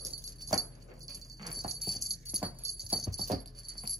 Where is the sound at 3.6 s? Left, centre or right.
Centre.